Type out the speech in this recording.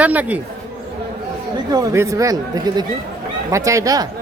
নাকি বেচবেন? দেখি দেখি বাচ্চা এটা।